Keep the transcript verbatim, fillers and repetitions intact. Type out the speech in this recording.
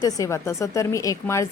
सेवा. तसं तर मी एक माळ.